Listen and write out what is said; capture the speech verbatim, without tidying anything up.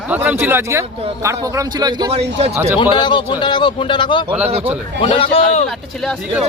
Programme ছিল আজকে? কার programme ছিল আজকে? আচ্ছা, ফোনটা রাখো, ফোনটা রাখো, ফোনটা রাখো, ফোনটা রাখো। একটা ছেলে আসছে।